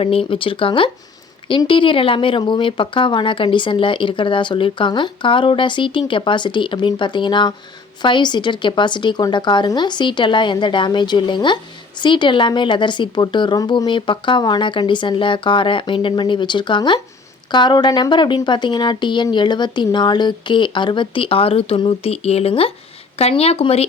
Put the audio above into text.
பண்ணி வச்சுருக்காங்க. இன்டீரியர் எல்லாமே ரொம்பவுமே பக்காவான கண்டிஷனில் இருக்கிறதா சொல்லியிருக்காங்க. காரோட சீட்டிங் கெப்பாசிட்டி அப்படின்னு பார்த்தீங்கன்னா 5 சீட்டர் கெப்பாசிட்டி கொண்ட காருங்க. சீட்டெல்லாம் எந்த டேமேஜும் இல்லைங்க. சீட் எல்லாமே லெதர் சீட் போட்டு ரொம்பவுமே பக்காவான கண்டிஷனில் காரை மெயின்டைன் பண்ணி வச்சுருக்காங்க. காரோட நம்பர் அப்படின்னு பார்த்தீங்கன்னா TN 74 K 6697ங்க. கன்னியாகுமரி.